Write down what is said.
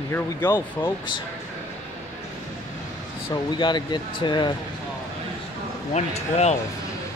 Here we go, folks. So we got to get to 112.